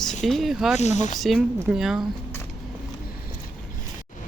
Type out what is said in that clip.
І гарного всім дня!